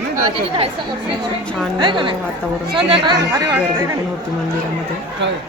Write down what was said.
खूप छान वातावरण पण होतं आणि खूप गर्दी पण होती मंदिरामध्ये.